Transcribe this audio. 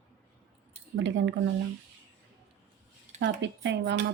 Balikan ko na lang. Kapit pa eh. Baka.